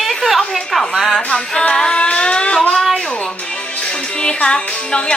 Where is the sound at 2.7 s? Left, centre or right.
Centre.